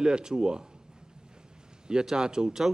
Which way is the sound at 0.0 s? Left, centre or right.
Centre.